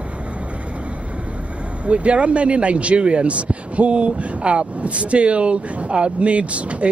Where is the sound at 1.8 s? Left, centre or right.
Right.